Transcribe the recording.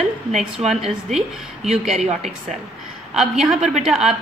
Next one is the eukaryotic cell. अब यहाँ पर बेटा आप